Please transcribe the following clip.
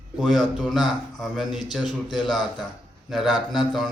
કોઈ હતું ના, અમે નીચે સૂતેલા હતા ને રાતના 3.